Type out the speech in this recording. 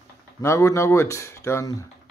Na gut, na gut, dann.